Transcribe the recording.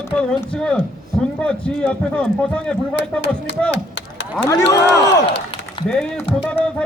원칙은 돈과 지위 앞에선 허상에 불과했던 것입니까? 아니요! 매일 고단한